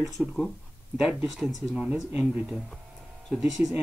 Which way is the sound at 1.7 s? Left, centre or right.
Centre.